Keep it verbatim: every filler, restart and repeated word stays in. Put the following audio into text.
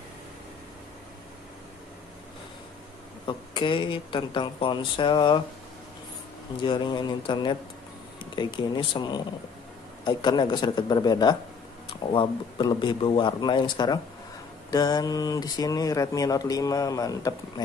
Oke, tentang ponsel, jaringan internet kayak gini, semua ikonnya agak sedikit berbeda, lebih berwarna yang sekarang. Dan di sini Redmi Note lima mantap.